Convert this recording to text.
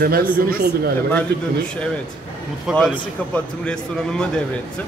Temelli dönüş oldu galiba. Temelli dönüş, evet. Mutfak Paris'i kapattım, restoranımı devrettim.